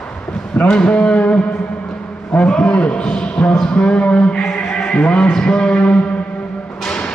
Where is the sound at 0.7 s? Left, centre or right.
Left.